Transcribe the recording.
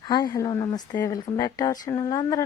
Hi, hello, నమస్తే, welcome back to our channel. అందరూ.